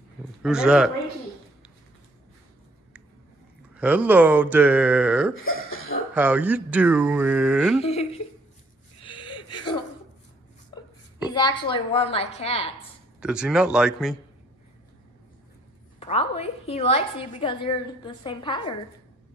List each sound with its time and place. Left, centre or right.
0.4 s speech: centre
3.7 s speech: centre
5.4 s cough: left
6.1 s speech: centre
7.8 s a sound: centre
11.2 s a woman's voice: centre
13.2 s speech: centre
16.0 s a woman's voice: centre